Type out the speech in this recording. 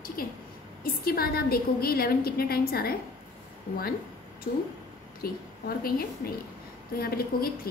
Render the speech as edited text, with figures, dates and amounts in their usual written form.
ठीक है। इसके बाद आप देखोगे 11 कितने टाइम्स आ रहा है, 1 2 3, और कहीं है नहीं है, तो यहाँ पे लिखोगे 3।